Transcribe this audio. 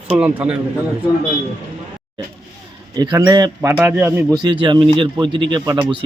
শুনলাম থানায় অভিযোগ হয়েছে। এখানে পাটা যে আমি বসিয়েছি, আমি নিজের পৈতৃকে পাটা বসিয়েছি।